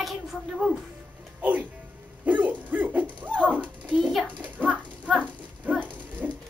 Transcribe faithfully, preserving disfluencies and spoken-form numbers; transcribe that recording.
I came from the roof. Ha, yeah, ha, ha, ha.